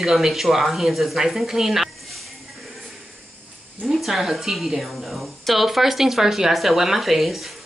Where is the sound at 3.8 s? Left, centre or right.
Centre.